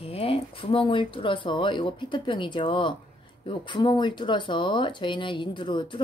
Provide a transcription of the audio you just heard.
이렇게 구멍을 뚫어서, 이거 페트병이죠. 요 구멍을 뚫어서 저희는 인두로 뚫어.